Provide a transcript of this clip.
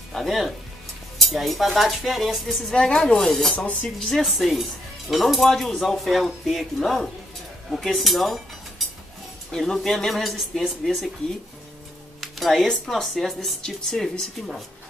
Tá vendo? E aí para dar a diferença desses vergalhões, eles são 5,16. Eu não gosto de usar o ferro T aqui não, porque senão ele não tem a mesma resistência desse aqui para esse processo, desse tipo de serviço aqui não.